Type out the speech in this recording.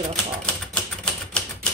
Beautiful.